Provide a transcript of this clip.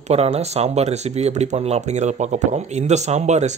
சூப்பரான சாம்பார் ரெசிபி எப்படி பண்ணலாம் அப்படிங்கிறத பார்க்க போகிறோம். இந்த சாம்பார் ரெசிபி.